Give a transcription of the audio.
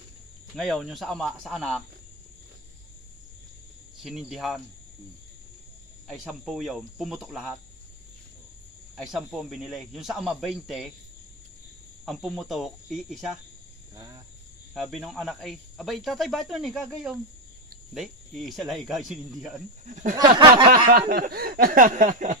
Ngayon, yung sa ama, sa anak, sinindihan. Ay 10 yun, pumutok lahat. Ay 10 ang binili. Yung sa ama, 20, ang pumutok, iisa. Sabi ng anak ay, abay tatay, bakit man eh, gagayon? Hindi, iisa lang ikaw sinindihan.